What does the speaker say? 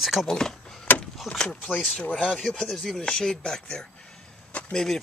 A couple hooks replaced or what have you, but there's even a shade back there. Maybe to